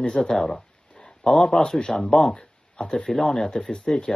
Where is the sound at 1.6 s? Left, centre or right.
Left.